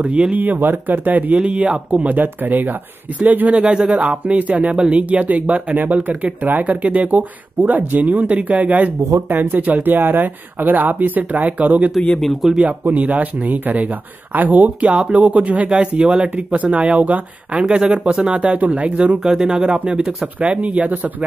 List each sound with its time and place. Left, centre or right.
0.0 s speech: right
0.4 s speech: right
2.2 s speech: right
3.5 s speech: right
12.2 s speech: centre
12.5 s speech: right
19.1 s speech: centre